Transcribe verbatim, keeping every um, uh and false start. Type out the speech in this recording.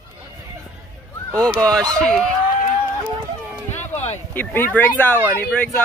Oh gosh, he, he, he breaks that one. He breaks that.